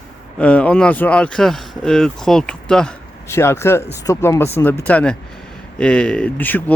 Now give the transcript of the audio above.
Ondan sonra arka koltukta arka stop lambasında bir tane düşük.